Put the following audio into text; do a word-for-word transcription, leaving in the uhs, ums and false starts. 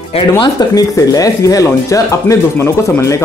Advance तकनीक से lace यह लॉन्चर अपने दुश्मनों को संभलने का।